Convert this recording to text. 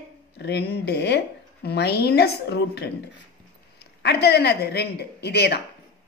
2 minus root 2. அடுத்தது என்னது? 2. இதே தான்.